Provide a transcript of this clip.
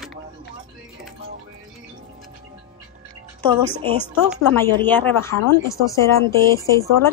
Todos estos, la mayoría rebajaron. Estos eran de $6.